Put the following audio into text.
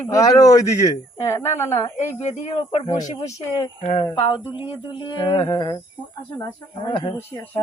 আরে ওইদিকে। হ্যাঁ, না না না, এই বেদির ওপর বসে বসে পাও দুলিয়ে দুলিয়ে। আসুন আসুন, আমার একটু বসে আসুন।